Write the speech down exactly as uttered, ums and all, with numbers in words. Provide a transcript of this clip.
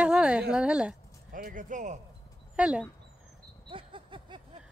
Ayaklar ayaklar hele. Harekete bak. Hele.